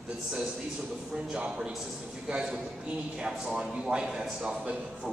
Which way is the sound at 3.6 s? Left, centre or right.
Centre.